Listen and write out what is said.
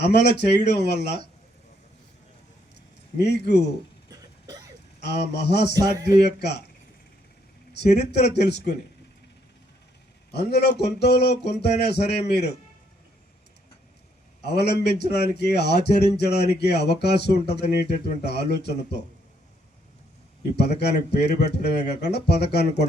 అమలు చేయడం వల్ల మీకు ఆ మహాసాధ్వి యొక్క చరిత్ర తెలుసుకుని అందులో కొంతలో కొంతైనా సరే మీరు అవలంబించడానికి, ఆచరించడానికి అవకాశం ఉంటుందనేటటువంటి ఆలోచనతో ఈ పథకానికి పేరు పెట్టడమే కాకుండా పథకాన్ని కూడా.